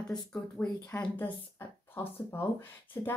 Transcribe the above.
As good weekend as possible. Today.